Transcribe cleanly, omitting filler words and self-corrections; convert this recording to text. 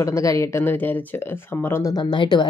ഒന്ന് കഴിയട്ടെ എന്ന് വിചാരിച്ചു. സമ്മറൊന്ന് നന്നായിട്ട്.